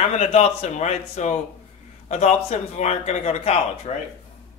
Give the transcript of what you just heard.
I'm an adult sim, right? So adult sims aren't going to go to college, right?